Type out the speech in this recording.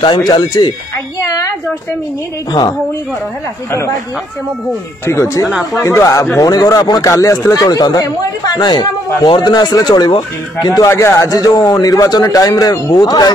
Time ଚାଲିଛି। ଆଜ୍ଞା, just a minute. ଏଇଠି ମୋ ଭଉଣୀ ଘର ହେଲା, ସେ ଜବା ଦିଏ, ସେ ମୋ ଭଉଣୀ। ଠିକ ଅଛି, କିନ୍ତୁ ଭଉଣୀ ଘର ଆପଣ କାଲି ଆସିଥିଲେ ଚଳିଥାନ୍ତା। ନାଇଁ, ପରଦିନ ଆସିଲେ ଚଳିବ। କିନ୍ତୁ ଆଜ୍ଞା, ଆଜି ଯୋଉ ନିର୍ବାଚନ ଟାଇମରେ ବହୁତ ଟାଇମ।